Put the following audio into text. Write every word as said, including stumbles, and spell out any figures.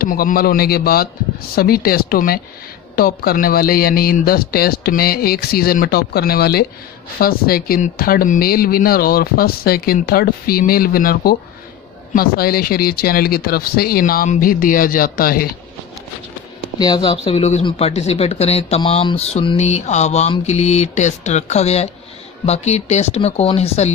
मुकम्मल होने के बाद सभी टेस्टों में टॉप करने वाले, यानी इन दस टेस्ट में एक सीज़न में टॉप करने वाले first second third male winner और first second third female winner को मसाइल शरीयत चैनल की तरफ से इनाम भी दिया जाता है। लिहाजा आप सभी लोग इसमें पार्टिसिपेट करें। तमाम सुन्नी आवाम के लिए टेस्ट रखा गया है। बाकी टेस्ट में कौन हिस्सा।